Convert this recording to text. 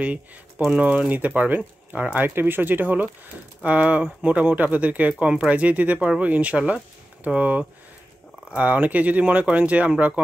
পণ্য নিতে পারবেন। আর আরেকটা বিষয় যেটা হলো, মোটামুটি আপনাদেরকে কম প্রাইজেই দিতে পারবো ইনশাল্লাহ। তো অনেকে যদি মনে করেন যে আমরা কম